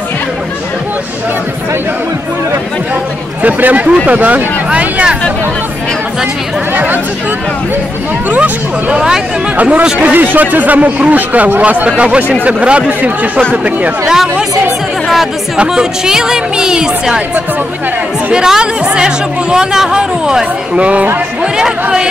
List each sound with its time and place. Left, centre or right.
3.4 s speech: right
6.7 s speech: right
8.3 s speech: right
8.9 s speech: centre
9.6 s speech: right
14.0 s speech: centre
15.5 s speech: centre
18.3 s speech: centre
20.7 s speech: right